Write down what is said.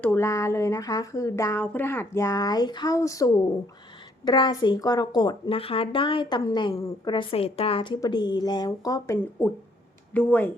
ตุลาเลยนะคะ คือดาวพฤหัสย้ายเข้าสู่ ราศีกรกฎนะคะ ได้ตำแหน่งเกษตราธิบดีแล้วก็เป็นอุด ด้วย